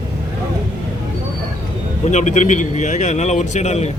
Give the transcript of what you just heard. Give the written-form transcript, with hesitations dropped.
கொஞ்சம் அப்படி திரும்பி இருக்கீங்க, நல்லா ஒரு சைடாக இல்லைங்க.